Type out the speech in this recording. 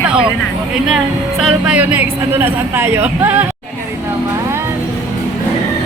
Oh, okay na. Saan tayo next? Ano na, saan tayo? Rin naman.